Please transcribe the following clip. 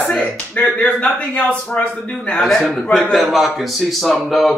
That's it. There's nothing else for us to do now. It's him to pick that lock and see something, dog.